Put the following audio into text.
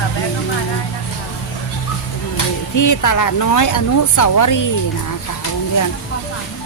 แวะเข้ามาได้นะคะ ที่ตลาดน้อยอนุสาวรีย์นะคะเพื่อนๆ